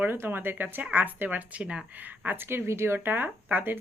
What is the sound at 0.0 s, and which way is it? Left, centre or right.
A woman's voice, right.